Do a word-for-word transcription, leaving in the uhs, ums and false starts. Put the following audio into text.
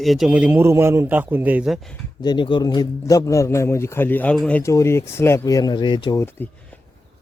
याच्यामध्ये मुरुम आणून टाकून द्यायचं, जेणेकरून हे दबणार नाही म्हणजे खाली. अजून ह्याच्यावर एक स्लॅब येणार आहे याच्यावरती.